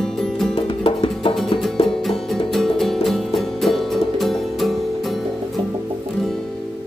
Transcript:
(no speech)